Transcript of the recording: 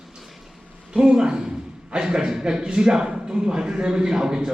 통로가 아니에요. 아직까지. 그러니까 기술이 좀 더 발전되면 이게 나오겠죠.